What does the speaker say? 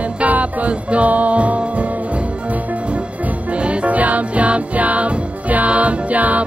And Papa's gone. It's jump, jump, jump, jump, jump.